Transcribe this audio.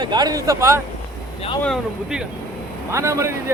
ಗಾಡಿ ನಿಲ್ಸಪ್ಪ. ಯಾವ ಬುದ್ಧಿ ಮಾನ ಮರ್ಯಾದೆ.